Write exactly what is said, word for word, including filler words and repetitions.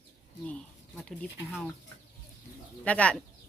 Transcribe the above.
นี่วัตถุดิบของเฮา แล้วก็